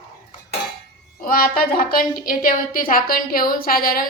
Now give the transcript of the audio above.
व आता झाकण याच्यावरती झाकण ठेवून साधारण.